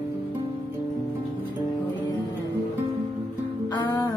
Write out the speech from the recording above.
Oh yeah.